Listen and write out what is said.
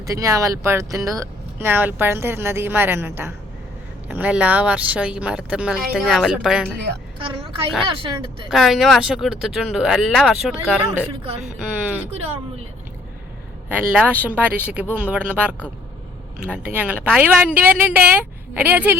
ഇത് ഞാവൽപ്പഴം തരുന്നത് ഈ മരമാണ് കേട്ടാ. ഞങ്ങൾ എല്ലാ വർഷവും ഈ മരത്തെ ഞാവൽപ്പഴമാണ്. കഴിഞ്ഞ വർഷമൊക്കെ എടുത്തിട്ടുണ്ട്. എല്ലാ വർഷവും എടുക്കാറുണ്ട്. എല്ലാ വർഷം പരീക്ഷയ്ക്ക് പോകുമ്പോ ഇവിടുന്ന് പറക്കും. എന്നിട്ട് ഞങ്ങള് പായി വണ്ടി വരുന്നുണ്ടേ എടിയാ.